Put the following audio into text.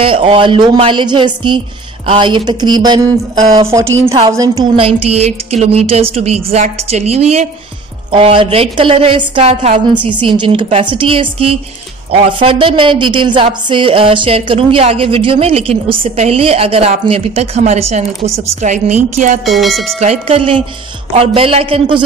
और लो माइलेज है इसकी। ये तकरीबन 14,298 kilometres to be exact चली हुई है और रेड कलर है इसका, 1000 cc engine capacity है इसकी। और फर्दर मैं डिटेल्स आपसे शेयर करूंगी आगे वीडियो में, लेकिन उससे पहले अगर आपने अभी तक हमारे चैनल को सब्सक्राइब नहीं किया तो सब्सक्राइब कर लें और बेल आइकन को।